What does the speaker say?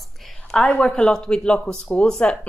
I work a lot with local schools.